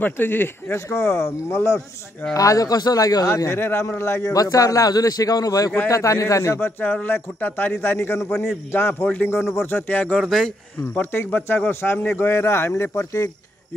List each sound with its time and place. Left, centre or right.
0.0 s a man's voice: left
2.3 s a man's voice: left
3.3 s speech: left
4.3 s a man's voice: left
6.6 s a man's voice: centre
10.1 s a man's voice: centre
11.0 s a man's voice: left